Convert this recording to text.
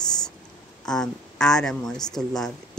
Adam was to love